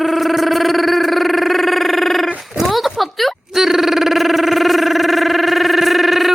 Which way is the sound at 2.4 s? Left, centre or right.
Centre.